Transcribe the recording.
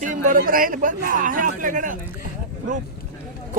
Team बरोबर आहे, बघ ना, आहे आपल्याकडं प्रूफ.